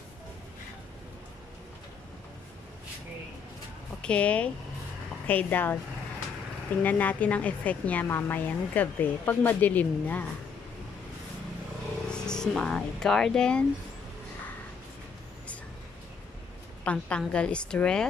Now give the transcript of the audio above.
Okay? Okay daw. Tingnan natin ang effect niya mamayang gabi pag madilim na. This is my garden. Pangtanggal stress.